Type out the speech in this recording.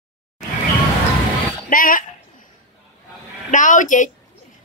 Đang đâu chị?